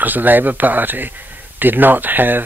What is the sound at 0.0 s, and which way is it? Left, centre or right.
Speech, right.